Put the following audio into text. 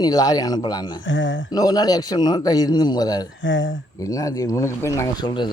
நீ லாரி அனுப்பலாமே. இன்னும் ஒரு நாள் எக்ஸ்டெண்ட் பண்ணால் இருந்தும் போகிறாரு. என்ன அது இவனுக்கு போய் நாங்கள் சொல்கிறது.